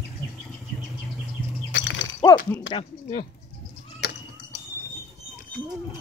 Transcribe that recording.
Ôi.